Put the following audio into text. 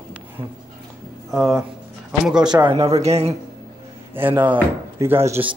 I'm gonna go try another game, and you guys just.